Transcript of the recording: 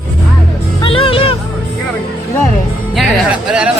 Hello hello. ഞാൻ.